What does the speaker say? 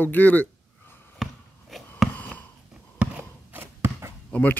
Get it. I'm gonna.